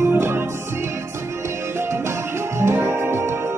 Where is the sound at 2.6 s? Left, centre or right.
Right.